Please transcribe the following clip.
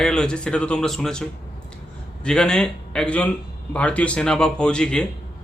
viral হয়েছে, সেটা তো তোমরা শুনেছই, যেখানে একজন ভারতীয় সেনা বা ফৌজিকে